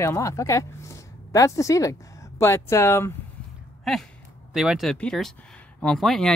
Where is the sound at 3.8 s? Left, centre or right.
Centre.